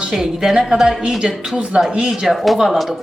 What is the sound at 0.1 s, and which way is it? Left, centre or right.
A woman's voice, centre.